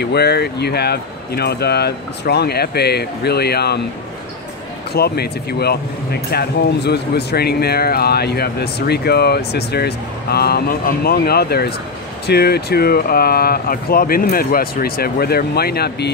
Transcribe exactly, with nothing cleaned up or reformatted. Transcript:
Where you have, you know, the strong epee really um, club mates, if you will. Like Kat Holmes was, was training there. Uh, you have the Sirico sisters, um, among others, to, to uh, a club in the Midwest where you said where there might not be.